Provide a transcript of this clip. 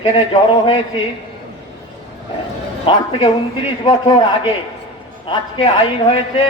এখানে জড়ো হয়েছি আজ থেকে 29 বছর আগে। আজকে আইন হয়েছে।